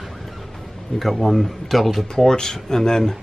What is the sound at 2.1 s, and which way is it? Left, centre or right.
Speech, centre.